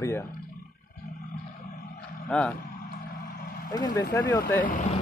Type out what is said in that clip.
गया हाँ, लेकिन वैसा भी होता है।